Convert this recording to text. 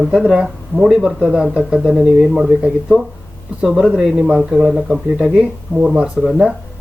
ಅಂತಂದ್ರೆ ಮೂಡಿ ಬರ್ತದ ಅಂತಕ್ಕದ್ದನ್ನು ನೀವೇನು ಮಾಡಬೇಕಾಗಿತ್ತು? ಸೊ ಬರೆದ್ರೆ ನಿಮ್ಮ ಅಂಕಗಳನ್ನು ಕಂಪ್ಲೀಟಾಗಿ 3 ಮಾರ್ಕ್ಸ್ಗಳನ್ನು.